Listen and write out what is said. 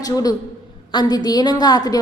చూడు అంది దీనంగా అతడి.